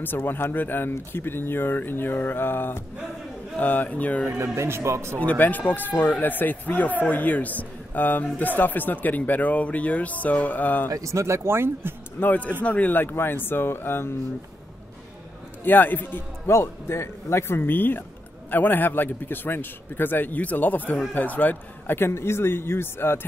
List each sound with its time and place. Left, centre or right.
0.0 s a man's voice: left
4.6 s speech: right
5.1 s a man's voice: left
10.9 s speech: right
12.2 s a man's voice: left
15.6 s speech: left
16.4 s speech: left